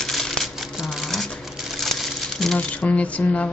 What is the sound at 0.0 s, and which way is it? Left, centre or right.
Typewriter, centre.